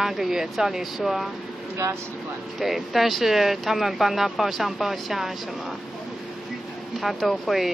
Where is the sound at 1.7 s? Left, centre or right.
Right.